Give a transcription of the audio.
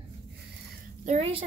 The reason